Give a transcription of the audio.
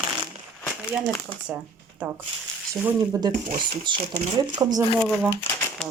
Ну, я не про це. Так, сьогодні буде посуд. Що там рибкам замовила? Так.